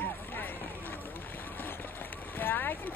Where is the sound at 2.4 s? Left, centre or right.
Left.